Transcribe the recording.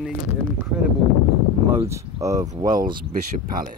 The incredible moat of Wells Bishop Palace.